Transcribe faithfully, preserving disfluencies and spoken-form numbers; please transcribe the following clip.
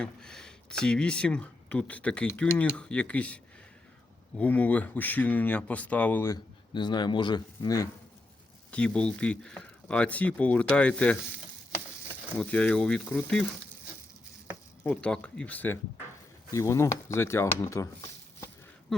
Ці вісім, тут такий тюнінг, якийсь гумове ущільнення поставили. Не знаю, може, не ті болти. А ці повертаєте, от я його відкрутив. Отак і все. І воно затягнуто. Ну,